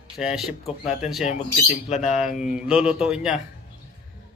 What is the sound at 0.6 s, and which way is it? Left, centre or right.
Speech, left.